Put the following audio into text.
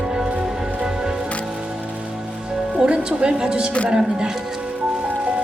오른쪽을 봐주시기 바랍니다.